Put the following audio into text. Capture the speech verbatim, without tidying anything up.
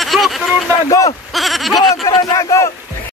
Go Corona, go! Go Corona, go!